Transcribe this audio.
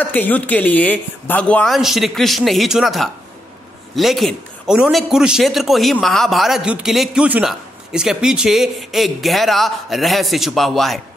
के युद्ध के लिए भगवान श्री कृष्ण ने ही चुना था, लेकिन उन्होंने कुरुक्षेत्र को ही महाभारत युद्ध के लिए क्यों चुना? इसके पीछे एक गहरा रहस्य छुपा हुआ है।